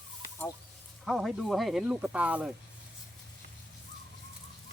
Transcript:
เอาเข้าให้ดูให้เห็นลูกตาเลย